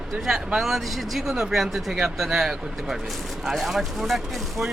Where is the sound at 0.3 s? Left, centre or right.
Centre.